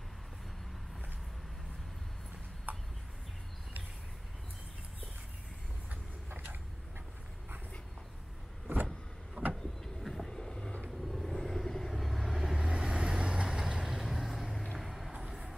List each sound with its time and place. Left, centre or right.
2.7 s a sound: right
8.7 s vehicle: right
9.4 s vehicle: right
9.8 s train: centre
11.0 s vehicle: centre
12.5 s vehicle: right
14.6 s music: centre